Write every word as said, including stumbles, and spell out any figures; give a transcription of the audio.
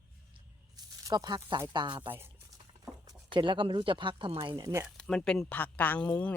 ก็พักสายตาไป เสร็จแล้วก็ไม่รู้จะพักทำไมเนี่ยเนี่ยมันเป็นผักกลางมุ้ง